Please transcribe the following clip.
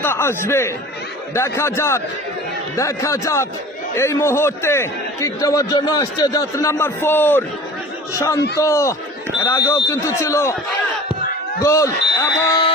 আসবে, দেখা যাক, দেখা যাক। এই মুহূর্তে কিক দেওয়ার জন্য আসছে জার্সি নাম্বার 4 শান্ত। এর আগেও কিন্তু ছিল গোল। এবং